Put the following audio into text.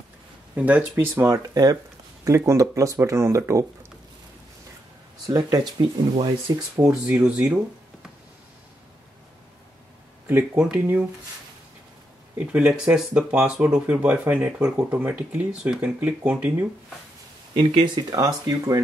In the HP Smart app, click on the plus button on the top. Select HP Envy 6400. Click continue. It will access the password of your Wi-Fi network automatically, so you can click continue. In case it asks you to